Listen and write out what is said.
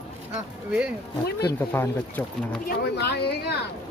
อ่ะวิ ขึ้นสะพานกระจกนะครับ เอาไปมาเองอ่ะ